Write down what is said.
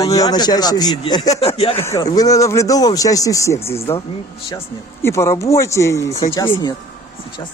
Наверное, Я как рад чаще видеть. Я как рад. Вы, наверное, в Ледовом чаще всех здесь, да? Сейчас нет. И по работе, и хоккей. Сейчас нет. Сейчас.